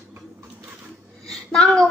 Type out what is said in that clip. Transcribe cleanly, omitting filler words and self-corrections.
நாங்கள்.